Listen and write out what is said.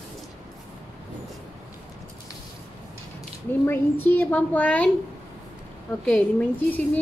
5 inci ya puan-puan. Okey, 5 inci sini.